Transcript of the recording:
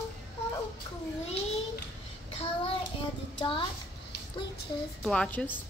Green color and dark bleachers. Blotches.